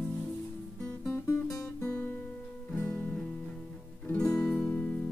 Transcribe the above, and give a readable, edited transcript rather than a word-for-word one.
(no speech)